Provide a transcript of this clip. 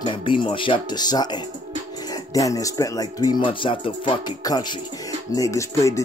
Man, B-Marsh up to something. Then they spent like 3 months out the fucking country. Niggas played the